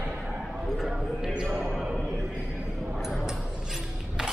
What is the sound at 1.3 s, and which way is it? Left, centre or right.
Speech, centre.